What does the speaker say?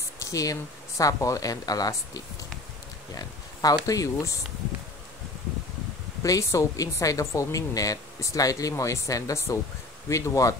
Skin supple and elastic. Yan. How to use? Place soap inside the foaming net. Slightly moisten the soap with water.